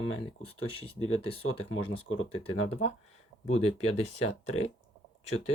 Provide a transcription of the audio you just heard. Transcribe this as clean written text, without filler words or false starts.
Знаменнику 106 дев'ятисотих можна скоротити на 2, буде 53.